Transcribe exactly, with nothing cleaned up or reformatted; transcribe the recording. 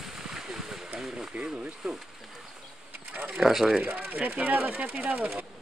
Está de roquedo esto. Acaba de salir. Se ha tirado, se ha tirado.